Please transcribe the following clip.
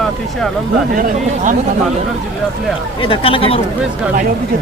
अतिशय आनंद आहे की पालघर जिल्ह्यातल्या उमेश गावी.